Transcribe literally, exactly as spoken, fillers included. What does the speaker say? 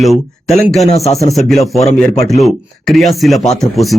తెలంగాణ శాసనసభ్యుల ఫోరం ఏర్పాటులో క్రియాశీల పాత్ర పోషించారు.